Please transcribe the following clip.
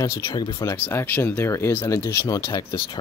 To trigger before next action, there is an additional attack this turn.